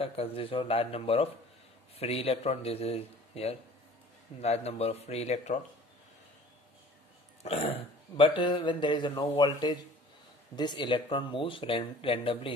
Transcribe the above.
Consists of large number of free electron. This is here large number of free electron. But when there is a no voltage, this electron moves randomly.